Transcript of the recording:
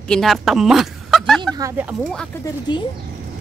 نهار تمر. جين هذا مو أقدر جين.